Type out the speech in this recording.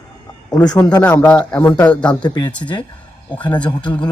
অনুসন্ধানে আমরা এমনটা জানতে পেরেছি যে ওখানে যে হোটেলগুলো।